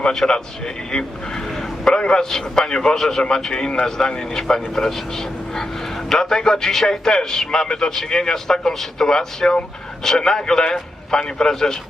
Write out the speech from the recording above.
Rację i broń was, Panie Boże, że macie inne zdanie niż pani prezes. Dlatego dzisiaj też mamy do czynienia z taką sytuacją, że nagle pani prezes